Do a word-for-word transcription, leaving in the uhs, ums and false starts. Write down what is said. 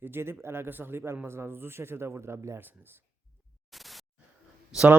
Gedib əlaqə saxlayıb elmaslarınızı ucuz şəkildə vurdura bilərsiniz. Salam.